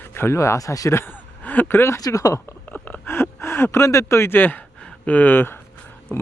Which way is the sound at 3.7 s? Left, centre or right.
Left.